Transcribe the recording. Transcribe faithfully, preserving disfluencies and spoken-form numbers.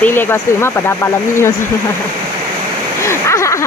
ตีเล็กว่าซื้อมาประดับบารมีว่าซั่น.